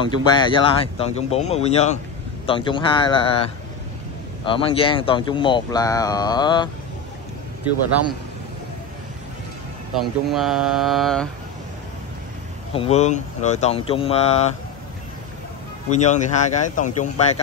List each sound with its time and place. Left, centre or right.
0.0 s speech: centre
4.5 s speech: centre
9.9 s speech: centre
12.7 s speech: centre
16.1 s speech: left